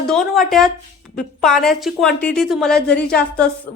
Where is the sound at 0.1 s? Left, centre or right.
Centre.